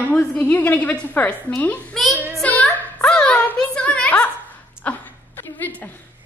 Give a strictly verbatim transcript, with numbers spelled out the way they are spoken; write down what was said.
Who's who you gonna give it to first? Me? Me? Silla? Oh, I think Silla next. Oh. Oh. Give it.